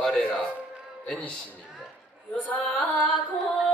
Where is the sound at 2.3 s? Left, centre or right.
Left.